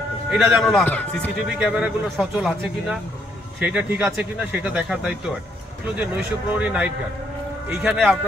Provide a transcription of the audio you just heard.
এটা যেন না হয়। সিসিটিভি ক্যামেরাগুলো সচল আছে কিনা, সেটা ঠিক আছে কিনা, সেটা দেখার দায়িত্ব আছে। যে নৈশ প্রহরী নাইট গার্ড, এইখানে আপনার।